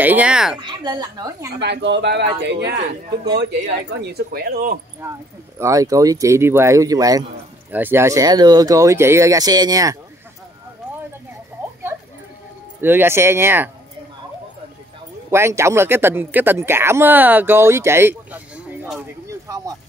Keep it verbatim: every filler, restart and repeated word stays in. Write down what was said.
Chị nha. Em lên lần nữa nha. Bye bye cô, bye bye chị nha. Chúc cô với chị ơi có nhiều sức khỏe luôn. Rồi cô với chị đi về luôn các bạn. Rồi giờ sẽ đưa cô với chị ra xe nha. Đưa ra xe nha. Quan trọng là cái tình cái tình cảm á cô với chị. Thì cũng như không à.